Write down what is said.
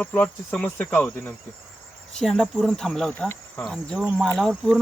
प्लॉटची समस्या का होती नेमकी? शेंडा पूर्ण थांबला होता. आणि जेव्हा मालावर पूर्ण.